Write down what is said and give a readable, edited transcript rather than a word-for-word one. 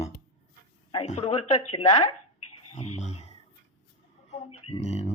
ఇప్పుడు గుర్తొచ్చిందా? అమ్మా, నేను.